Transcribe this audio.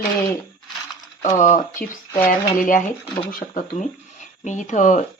Chips तयार झालेले आहेत, बघू शकता तुम्ही. मी इथं.